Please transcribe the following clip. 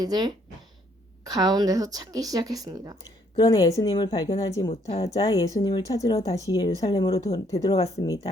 가운데서 찾기 시작했습니다. 그러나 예수님을 발견하지 못하자 예수님을 찾으러 다시 예루살렘으로 되돌아갔습니다.